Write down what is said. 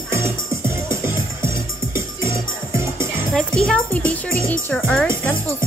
Let's be healthy. Be sure to eat your herbs, vegetables,